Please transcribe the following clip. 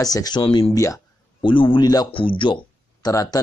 Section min bi yan, olu wulila k'u jɔ tarata.